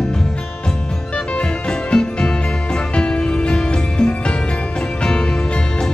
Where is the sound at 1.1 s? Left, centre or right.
Left.